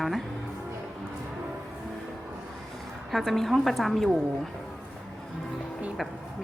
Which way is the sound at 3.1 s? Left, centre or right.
Centre.